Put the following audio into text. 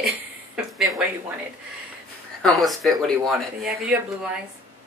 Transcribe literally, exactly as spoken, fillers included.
Fit what he wanted. Almost fit what he wanted. Yeah, because you have blue eyes.